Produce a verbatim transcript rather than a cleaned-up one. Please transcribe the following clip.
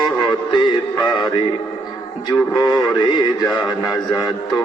হতে পারে জুহরে জানাজা।